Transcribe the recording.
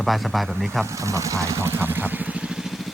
สบายๆแบบนี้ครับสำหรับพลายทองคำครับ